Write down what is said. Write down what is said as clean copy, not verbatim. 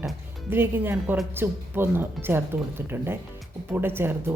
ഇതിലേക്ക് ഞാൻ കുറച്ച് ഉപ്പൊന്ന് ചേർത്ത് കൊടുത്തിട്ടുണ്ട്. ഉപ്പൂടെ ചേർത്ത്.